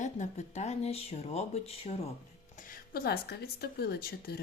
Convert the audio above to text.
На питання, що робить, що роблять. Будь ласка, відступили 4.